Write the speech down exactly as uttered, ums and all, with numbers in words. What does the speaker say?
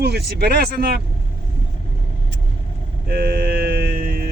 Вулиці Березина. Е,